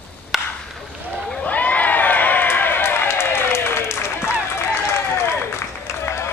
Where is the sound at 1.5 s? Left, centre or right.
Left.